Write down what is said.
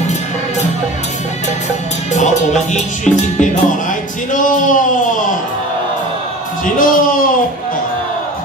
好，我们依序进殿哦，来，请喽，请喽。